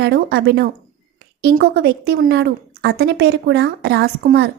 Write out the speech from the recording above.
అభినవ్. ఇంకొక వ్యక్తి ఉన్నాడు, అతని పేరు కూడా రాజ్ కుమార్.